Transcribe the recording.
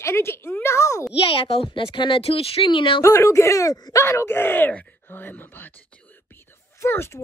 Energy. No! Yeah, Yakko, that's kind of too extreme, you know. I don't care. I don't care. I'm about to be the first one.